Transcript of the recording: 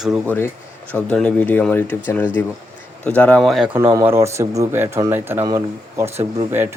শুরু করে সব ধরনের ভিডিও আমার ইউটিউব চ্যানেল দিব। তো যারা এখনও আমার WhatsApp group add হন নাই, তারা আমার WhatsApp group add.